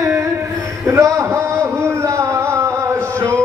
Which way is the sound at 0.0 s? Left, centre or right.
Right.